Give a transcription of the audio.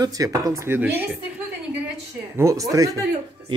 Тебе потом следующее. Мне не стряхнуть, они горячие. Ну, вот стряхни.